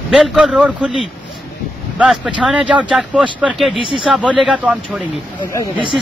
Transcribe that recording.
बिल्कुल रोड खुली, बस पछाणे जाओ चेक पोस्ट पर के डीसी साहब बोलेगा तो हम छोड़ेंगे। डीसी।